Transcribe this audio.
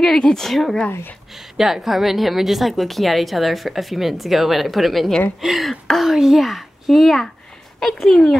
I got to get you a rag. Yeah, Karma and him were just looking at each other for a few minutes ago when I put him in here. Oh yeah, yeah. I clean you.